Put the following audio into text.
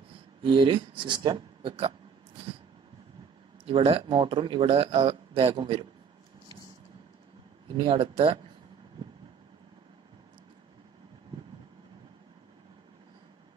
ഈ ഒരു സിസ്റ്റം വെക്കാം. ഇവിടെ മോട്ടറും ഇവിടെ ബാഗും വരും. ഇനി അടുത്ത.